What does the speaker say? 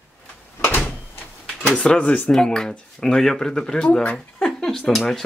И сразу снимать. Но я предупреждал, что начал.